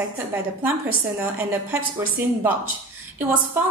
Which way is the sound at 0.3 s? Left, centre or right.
Centre.